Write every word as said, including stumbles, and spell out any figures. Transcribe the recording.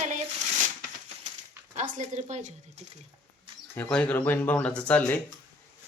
येत असले तरी पाहिजे होते तिथले. हे काय इकडं बहीण भावंडाचं चाललंय.